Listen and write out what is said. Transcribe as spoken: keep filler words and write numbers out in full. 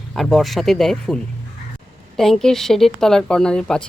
আর বর্ষাতে দেয় ফুল। ট্যাঙ্কের শেডের তলার কর্নারের পাঁচিল।